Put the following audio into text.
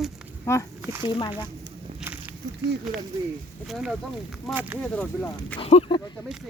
มาพี่ตีมาจ้ะ ทุกที่คือรันเวย์เพราะฉะนั้นเราต้องมาดเท่ตลอดเวลา เราจะไม่เซ